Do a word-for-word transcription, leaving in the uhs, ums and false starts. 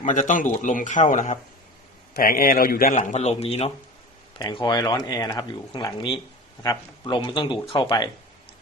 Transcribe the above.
มันจะต้องดูดลมเข้านะครับ แผงแอร์เราอยู่ด้านหลังพัดลมนี้เนาะ แผงคอยล์ร้อนแอร์นะครับ อยู่ข้างหลังนี้นะครับ ลมมันต้องดูดเข้าไป